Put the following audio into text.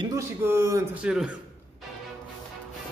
인도식은 사실은.